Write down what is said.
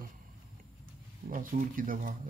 नासूर की दवा।